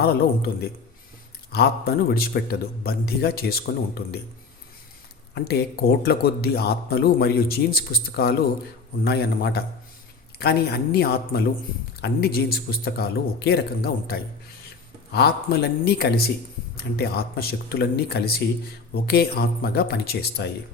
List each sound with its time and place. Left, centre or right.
0.0 s speech: left
5.3 s speech: left